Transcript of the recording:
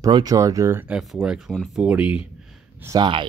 ProCharger F4X140 size.